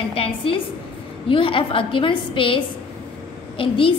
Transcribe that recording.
Sentences. You have a given space. In these